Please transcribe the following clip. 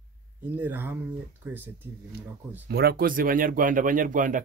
Interahamwe Twese TV. Murakoze. Murakoze Banyarwanda, Banyarwanda.